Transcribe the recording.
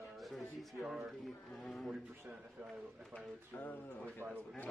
So he's CPR, currently on 40% FiO2, 25 over.